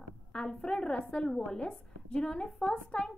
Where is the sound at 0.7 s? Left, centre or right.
Centre.